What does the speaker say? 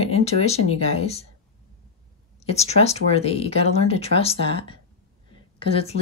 Intuition, you guys. It's trustworthy. You got to learn to trust that because it's